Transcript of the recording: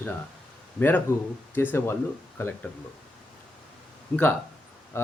మేరకు చేసేవాళ్ళు కలెక్టర్లు. ఇంకా.